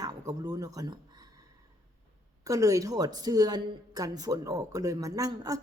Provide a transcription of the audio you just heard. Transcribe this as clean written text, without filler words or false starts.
าวก็บ่รู้เนาะค่ะเนาะ ก็เลยถอดเสื้อกันฝนออกก็เลยมานั่ง